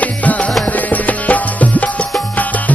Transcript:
सारे।